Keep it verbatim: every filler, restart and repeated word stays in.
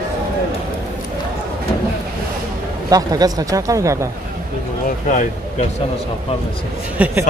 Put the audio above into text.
Даҳта газ чанд қа мекардам? Гасана сафар.